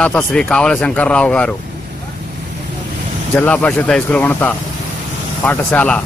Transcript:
శ్రీ కావల శంకర్రావు గారు, జిల్లా పరిషత్ హైస్కూల్ ఉన్నత పాఠశాల.